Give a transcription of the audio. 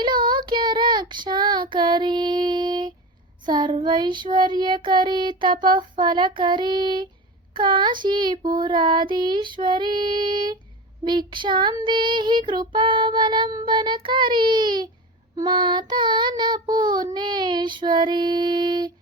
త్రైలోక్యరక్షాకరీ సర్వైశ్వర్యకరీ తపఃఫలకరీ కాశీపురాధీశ్వరీ భిక్షాం దేహి కృపావలంబనకరీ మాతాన్నపూర్ణేశ్వరీ.